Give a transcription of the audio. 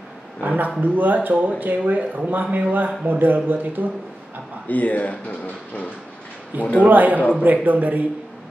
Anak dua, cowok cewek, rumah mewah, modal buat itu apa? Iya. Modal buat itu Itulah yang lu apa? breakdown dari.